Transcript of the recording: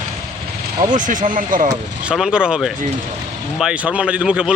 অবশ্যই সম্মান করা হবে। সম্মান করা হবে। জি ইনশাআল্লাহ। ভাই, সম্মানটা যদি মুখে বলে।